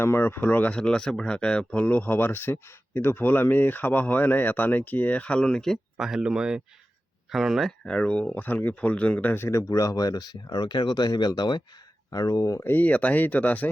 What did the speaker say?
আমাৰ ভোলৰ গছ এডাল আছে, বঢ়িয়াকৈ ভোলো হ'বা ধৰছি, কিন্তু ভোল আমি খাব হোৱাই নাই। এটা নে কি খালোঁ নেকি, পাহৰিলোঁ মই, খালো নাই। আৰু কথা হ'ল কি, ভোল যোনকেইটা হৈছে সেইকেইটা বুঢ়া হ'বই ধৰছি। আৰু কেৰ্কেটুৱা আহি বেলতাৱে। আৰু এই এটা সেইটো এটা আছে।